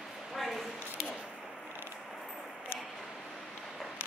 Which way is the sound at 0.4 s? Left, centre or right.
Centre.